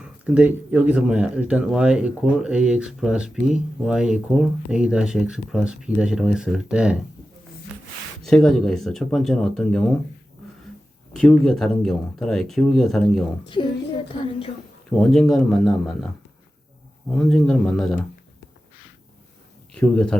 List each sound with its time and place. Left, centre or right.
0.3 s speech: centre
8.2 s speech: centre
11.1 s speech: centre
14.1 s a woman's voice: left
14.8 s speech: centre
17.2 s speech: centre
19.7 s speech: centre